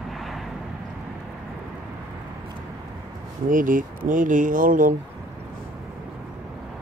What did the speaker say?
Nearly, nearly, hold on.